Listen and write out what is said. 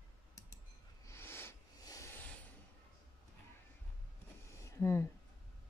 Hmm.